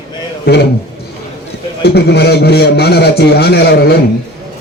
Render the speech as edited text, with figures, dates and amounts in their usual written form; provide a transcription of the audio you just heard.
மதிப்பிற்கு மரியாதைக்குரிய மாநகராட்சி ஆணையர் அவர்களும்.